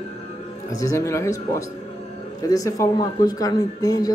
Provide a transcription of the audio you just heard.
Às vezes é a melhor resposta. Às vezes você fala uma coisa, o cara não entende.